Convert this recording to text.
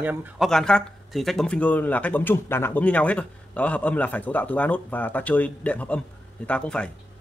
Anh em organ khác thì cách bấm finger là cách bấm chung, đàn nào bấm như nhau hết rồi. Đó, hợp âm là phải cấu tạo từ ba nốt và ta chơi đệm hợp âm thì ta cũng phải.